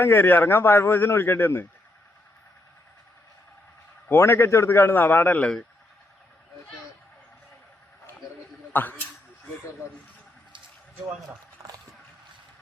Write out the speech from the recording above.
കയറി ഇറങ്ങാൻ ഫയർഫോഴ്സിനെ വിളിക്കേണ്ടി വന്ന്. കോണിയൊക്കെ വെച്ച് കൊടുത്ത് കാണുന്ന അതാടല്ലേ.